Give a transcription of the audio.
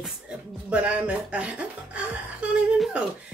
But I don't even know.